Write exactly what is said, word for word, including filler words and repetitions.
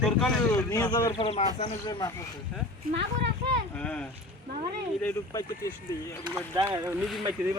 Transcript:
সরকার নিয়ে যাওয়ার পরে মাছ আনে যে মাছ আছে। মাগুর আছে। হ্যাঁ। বাবারে। এটা একটু পাইকে টেস্ট দিই, নিজে মাইকে।